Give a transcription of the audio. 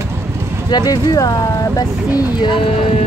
Je l'avais vu à Bastille.